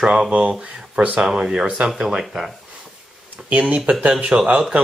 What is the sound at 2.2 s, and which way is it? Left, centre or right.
Speech, centre.